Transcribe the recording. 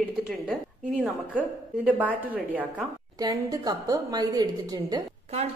എടുത്തിട്ടുണ്ട്. ഇനി നമുക്ക് ഇതിന്റെ ബാറ്റർ റെഡിയാക്കാം. 2 കപ്പ് മൈദ എടുത്തിട്ടുണ്ട്. 1/4